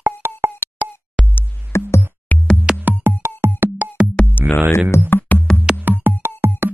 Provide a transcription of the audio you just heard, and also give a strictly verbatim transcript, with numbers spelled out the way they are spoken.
Nine.